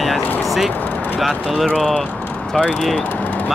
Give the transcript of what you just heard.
As you can see, we got the little Target.